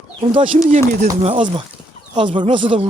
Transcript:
Bunu daha şimdi yem yedirdim ha. Az bak. Az bak nasıl da vurdu.